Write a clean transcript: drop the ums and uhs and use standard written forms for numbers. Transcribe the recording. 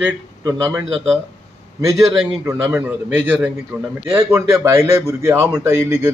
State tournament जाता, major ranking tournament म्हणटा, major ranking tournament. जे कोण ते भायले भुरगे, हांव म्हणटा इलिगल.